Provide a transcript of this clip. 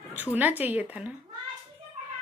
छूना चाहिए था ना।